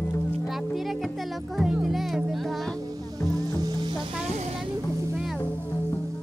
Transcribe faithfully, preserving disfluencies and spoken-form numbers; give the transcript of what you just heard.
ରାତିରେ କେତେ ଲୋକ ହେଇଥିଲେ, ଏବେ ତ ସକାଳ ହେଇଗଲାଣି, ସେଥିପାଇଁ ଆଉ।